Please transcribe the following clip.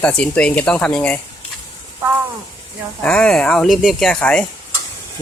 ตัดสินตัวเองจะต้องทำยังไง ต้องเลี้ยวซ้าย เอารีบๆแก้ไข